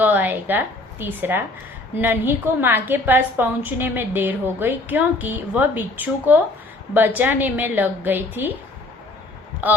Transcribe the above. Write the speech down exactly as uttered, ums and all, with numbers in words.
आएगा। तीसरा, नन्ही को माँ के पास पहुंचने में देर हो गई क्योंकि वह बिच्छू को बचाने में लग गई थी।